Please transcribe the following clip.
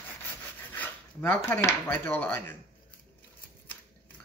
I'm now cutting up the Vidalia onion.